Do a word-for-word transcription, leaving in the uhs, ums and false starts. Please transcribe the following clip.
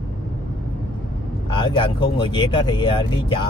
Ở gần khu người Việt đó thì đi chợ.